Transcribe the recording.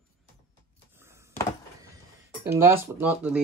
And last but not the